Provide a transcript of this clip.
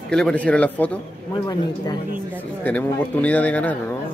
¿Qué le parecieron las fotos? Muy bonita. Sí, tenemos oportunidad de ganar, ¿no?